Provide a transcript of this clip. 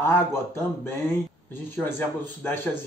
Água também. A gente tem um exemplo do Sudeste Asiático.